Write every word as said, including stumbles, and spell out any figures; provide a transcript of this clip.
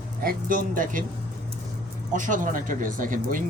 একদম দেখেন অসাধারণ একটা ড্রেস দেখেন বোয়িং।